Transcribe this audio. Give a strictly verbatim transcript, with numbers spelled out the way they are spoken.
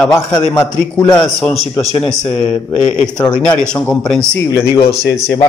Baja de matrícula son situaciones eh, extraordinarias, son comprensibles, digo, se, se baja.